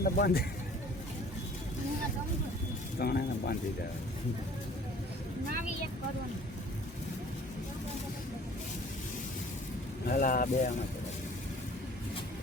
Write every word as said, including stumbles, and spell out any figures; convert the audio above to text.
બાંધી ત્રણેયને બાંધી દે. નાવી એક કરવાનું. હાલા, બે આમાં ચડાવી.